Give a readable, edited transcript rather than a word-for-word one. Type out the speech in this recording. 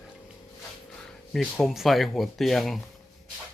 มีโคมไฟหัวเตียง